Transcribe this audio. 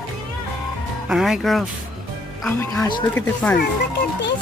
All right, girls. Oh my gosh, look at this one. Look at this.